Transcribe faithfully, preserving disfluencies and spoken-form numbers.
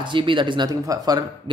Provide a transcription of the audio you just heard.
R G B, that is nothing for, for.